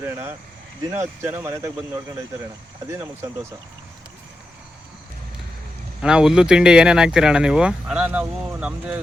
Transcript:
ಅಣ್ಣ, ದಿನ 10 ಜನ ಮನೆ ತಗ ಬಂದು ನೋಡ್ಕೊಂಡು ಹೋಗ್ತಾರೆ ಅಣ್ಣ. ಅದೇ ನಮಗೆ ಸಂತೋಷ. ಅಣ್ಣ, ಹುಲ್ಲು ತಿಂಡಿ ಏನೇನು ಹಾಕ್ತೀರ ಅಣ್ಣ ನೀವು? ಅಣ್ಣ, ನಾವು ನಮ್ಮದೇ.